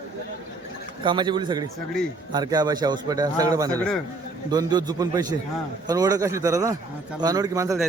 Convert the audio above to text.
कामाची बोली सगळी? सगळी. मारक्या बाशा, हौसपट्या सगळं बांधलं. सगळं. 2 दिवस झुपून पैसे. पण ओळख असली तरच हा. चालेल. अनोळखी माणसाला.